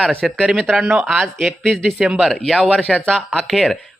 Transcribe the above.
शेतकरी मित्रांनो, आज 31 डिसेंबर या वर्षाचा अखेर.